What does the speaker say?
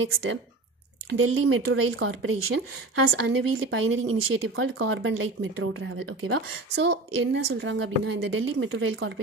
Next, Delhi Metro Rail Corporation has unveiled pioneering initiative called Carbon Light Metro Travel. ஓகேவா? So என்ன சொல்கிறாங்க அப்படின்னா, இந்த டெல்லி metro rail corporation.